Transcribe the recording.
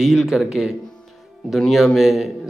करके दुनिया में।